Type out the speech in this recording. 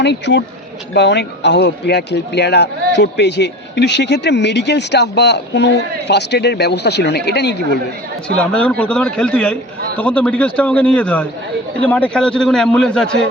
অনেক চোট বা অনেক প্লেয়াররা চোট পেয়েছে, কিন্তু সেক্ষেত্রে মেডিকেল স্টাফ বা কোনো ফার্স্ট এডের ব্যবস্থা ছিল না, এটা নিয়ে কি বলবে? ছিল। আমরা যখন কলকাতা মাঠে খেলতে যাই তখন তো মেডিকেল স্টাফ আমাকে নিয়ে যেতে হয়। এই যে মাঠে খেলা হচ্ছে, দেখুন অ্যাম্বুলেন্স আছে।